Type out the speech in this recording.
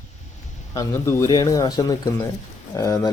അങ്ങ് ദൂരെയാണ് ആശ നിൽക്കുന്നത്.